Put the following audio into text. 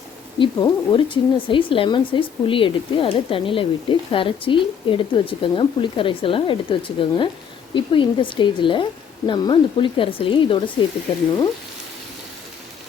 இப்போது ஒரு சின்ன size lemon size புளி எடுத்து அதை தண்ணியில் விட்டு கரைச்சி எடுத்து வச்சுக்கோங்க. புளி கரைசலாக எடுத்து வச்சுக்கோங்க. இப்போ இந்த ஸ்டேஜில் நம்ம அந்த புளி கரைசலையும் இதோட சேர்த்துக்கிறணும்.